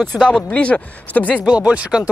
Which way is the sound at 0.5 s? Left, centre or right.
Left.